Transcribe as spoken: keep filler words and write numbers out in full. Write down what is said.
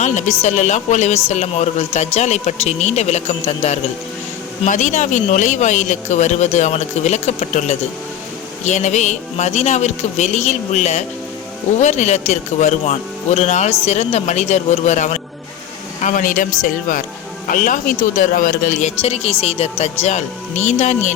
நபி ஸல்லல்லாஹு அலைஹி வஸல்லம் அவர்கள் தஜ்ஜாலை பற்றி நீண்ட விளக்கம் தந்தார்கள். மதீனாவின் நுழைவாயிலுக்கு வருவது அவனுக்கு விலக்கப்பட்டுள்ளது. எனவே மதீனாவிற்கு வெளியில் உள்ள உவர் நிலத்திற்கு வருவான். ஒரு நாள் சிறந்த மனிதர் ஒருவர் அவன் அவனிடம் செல்வார். அல்லாஹ்வின் தூதர் அவர்கள் எச்சரிக்கை செய்த தஜ்ஜால் நீதான்.